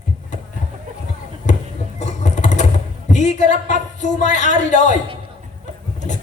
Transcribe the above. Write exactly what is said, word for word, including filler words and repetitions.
พีกระปัดสูไม้อารีดอย